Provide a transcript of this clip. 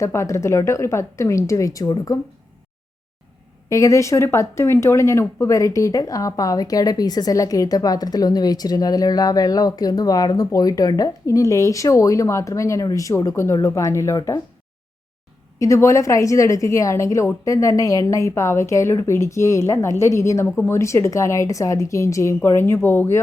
പാത്രത്തിലോട്ട് ഒരു 10 മിനിറ്റ് വെച്ച് കൊടുക്കും. ഏകദേശം ഒരു 10 മിനിറ്റോളം ഞാൻ ഉപ്പ് പുരട്ടിയിട്ട് ആ പാവയ്ക്കയുടെ പീസസ് എല്ലാം കിഴുത്ത പാത്രത്തിലൊന്ന് വെച്ചിരുന്നു. അതിലുള്ള ആ വെള്ളമൊക്കെ ഒന്ന് വാർന്നു പോയിട്ടുണ്ട്. ഇനി ലേശം ഓയിൽ മാത്രമേ ഞാൻ ഒഴിച്ചു കൊടുക്കുന്നുള്ളൂ പാനിലോട്ട്. ഇതുപോലെ ഫ്രൈ ചെയ്തെടുക്കുകയാണെങ്കിൽ ഒട്ടും തന്നെ എണ്ണ ഈ പാവയ്ക്കായിലോട്ട് പിടിക്കുകയില്ല. നല്ല രീതിയിൽ നമുക്ക് മൊരിച്ചെടുക്കാനായിട്ട് സാധിക്കുകയും ചെയ്യും. കുഴഞ്ഞു പോവുകയോ.